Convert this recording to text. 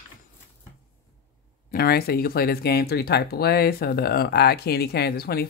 All right, so you can play this game three type of ways. So the eye candy canes are 25.